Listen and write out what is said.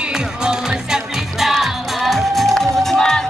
Волосся плітала, тут.